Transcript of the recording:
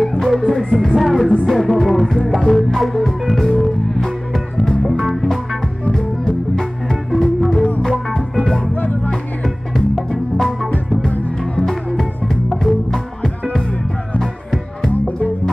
Takes some talent to step up on stage.